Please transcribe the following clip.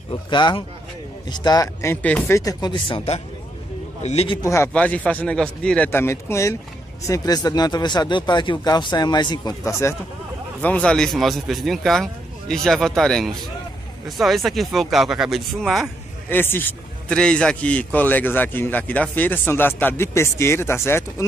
O carro está em perfeita condição, tá? Ligue pro rapaz e faça o negócio diretamente com ele, sem precisar de um atravessador, para que o carro saia mais em conta, tá certo? Vamos ali filmar os preços de um carro e já voltaremos. Pessoal, esse aqui foi o carro que eu acabei de filmar. Esses três aqui, colegas aqui da feira, são da cidade de Pesqueira, tá certo?